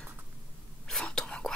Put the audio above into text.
Fantôme.